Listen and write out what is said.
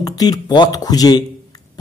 মুক্তির পথ খুঁজে।